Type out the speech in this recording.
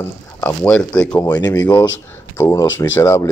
a muerte como enemigos por unos miserables.